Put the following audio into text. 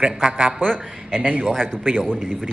Grab car ke apa, and then you all have to pay your own delivery.